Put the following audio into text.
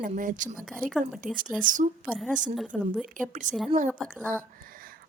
நம்ம சும்மா கறி குழம்பு டேஸ்ட்டில் சூப்பரான சுண்டல் குழம்பு எப்படி செய்யலாம்னு வாங்க பார்க்கலாம்.